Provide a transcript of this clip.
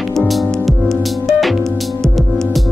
(no speech)